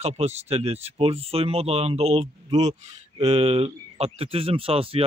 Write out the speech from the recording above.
Kapasiteli sporcu soyunma odalarında olduğu atletizm sahası.